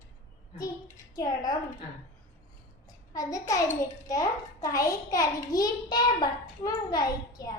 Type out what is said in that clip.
ണം. അത് കഴിഞ്ഞിട്ട് കൈ കഴുകിയിട്ടേ ഭക്ഷണം കഴിക്കാം.